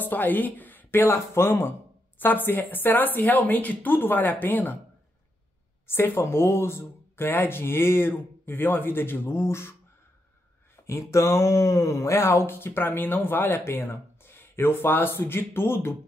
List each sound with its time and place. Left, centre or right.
0.0 s speech: left
5.9 s speech: left
10.9 s speech: left